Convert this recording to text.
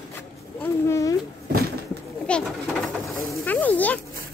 Угу. Qana, ye.